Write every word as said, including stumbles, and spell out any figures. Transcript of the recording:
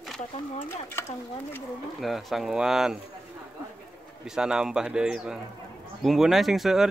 Cepatan maunya sanguan di rumah. Nah, sanguan. Bisa nambah deui, Bang. Bumbuna sing seueur.